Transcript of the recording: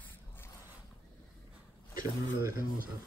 Si no lo dejamos.